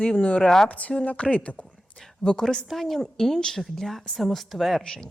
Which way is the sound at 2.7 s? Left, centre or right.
Centre.